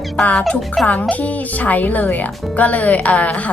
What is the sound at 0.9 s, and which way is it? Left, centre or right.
A woman's voice, left.